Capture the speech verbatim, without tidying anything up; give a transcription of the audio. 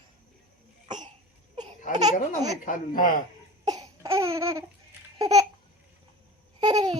खाली करा ना मग खालून. हा.